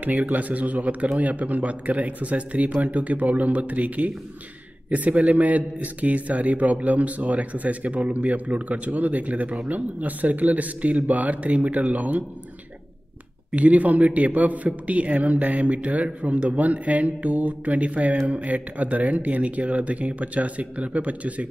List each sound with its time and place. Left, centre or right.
0.0 s a man's voice: right
13.5 s a man's voice: right